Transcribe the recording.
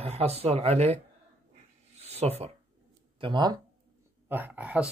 احصل على 0، تمام؟ راح احصل.